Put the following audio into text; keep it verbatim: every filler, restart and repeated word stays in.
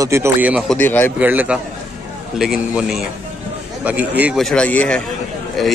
होती तो ये मैं खुद ही गायब कर लेता, लेकिन वो नहीं है। बाकी एक बछड़ा ये है।